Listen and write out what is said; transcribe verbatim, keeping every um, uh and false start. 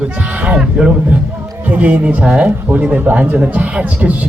잘 여러분들 개개인이 잘 본인의 또 안전을 잘 지켜주시고.